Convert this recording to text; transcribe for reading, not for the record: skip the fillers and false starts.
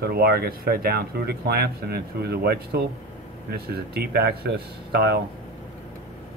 So the wire gets fed down through the clamps and then through the wedge tool. And this is a deep access style.